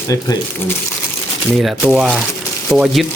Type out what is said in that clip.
ไอ้เพลทมัน นี่แหละตัวยึด